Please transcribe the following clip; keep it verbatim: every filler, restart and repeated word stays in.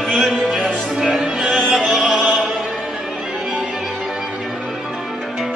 Könnyes.